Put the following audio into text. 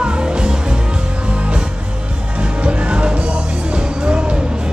When I walk into the room.